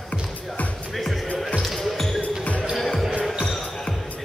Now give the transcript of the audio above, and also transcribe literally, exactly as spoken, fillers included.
She makes us feel bad.